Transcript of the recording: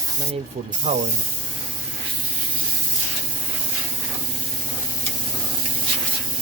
ไม่ให้ฝุ่นเข้านะครับ